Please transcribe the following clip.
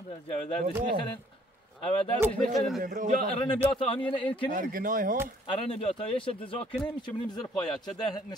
دردش نخرن. اول دردش نخرن. بیا ارنه بیا تا همین این کنیم. ارگنای ها. ارنه بیا تا یه دزا کنیم که منیم زیر پایا چه ده.